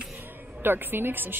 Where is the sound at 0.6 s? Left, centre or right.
Right.